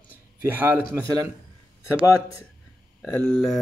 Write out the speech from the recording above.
في حالة مثلا ثبات.